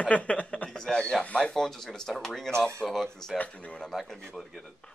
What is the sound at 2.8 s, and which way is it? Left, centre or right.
Speech, centre.